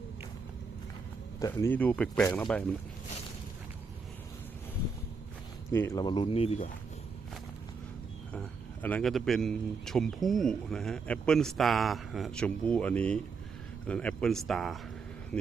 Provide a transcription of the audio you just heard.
แต่อันนี้ดูแปลกๆนะใบมัน นี่เรามาลุ้นนี่ดีกว่า อันนั้นก็จะเป็นชมพู่นะฮะ Apple Star ชมพู่อันนี้ อันนั้น Apple Star.